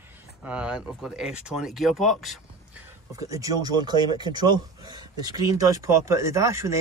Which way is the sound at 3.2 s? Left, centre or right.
Centre.